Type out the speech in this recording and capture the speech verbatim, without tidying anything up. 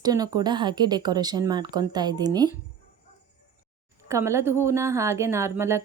ಕೂಡ ಹಾಕಿ ಡೆಕೋರೇಷನ್ ಮಾಡ್ಕೊತಾ ಇದ್ದೀನಿ. ಕಮಲದ ಹೂವನ್ನ ಹಾಗೆ ನಾರ್ಮಲಾಗಿ.